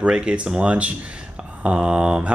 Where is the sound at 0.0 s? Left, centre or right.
Centre.